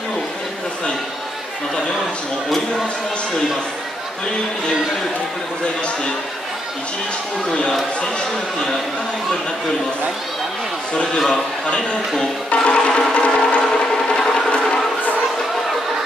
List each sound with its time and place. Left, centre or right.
11.1 s a man's voice: centre
11.6 s a man's voice: left
12.6 s music: left
13.1 s a sound: left